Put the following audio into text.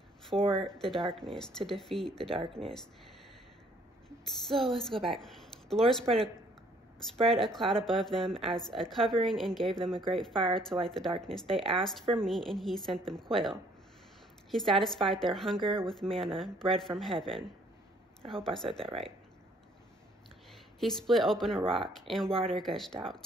For the darkness, to defeat the darkness. So let's go back. The Lord spread a cloud above them as a covering and gave them a great fire to light the darkness. They asked for meat and he sent them quail. He satisfied their hunger with manna, bread from heaven. I hope I said that right. He split open a rock and water gushed out.